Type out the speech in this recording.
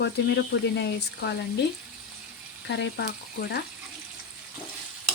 కొత్తిమీర పుదీనా వేసుకోవాలండి, కరివేపాకు కూడా.